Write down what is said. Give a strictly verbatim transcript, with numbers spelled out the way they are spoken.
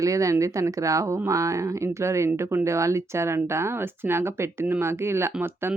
లేదండి, తనకి రావు. మా ఇంట్లో రెంట్కు ఉండే వాళ్ళు ఇచ్చారంట. వచ్చినాక పెట్టింది మాకు. ఇలా మొత్తం.